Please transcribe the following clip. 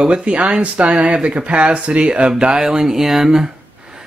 With the Einstein, I have the capacity of dialing in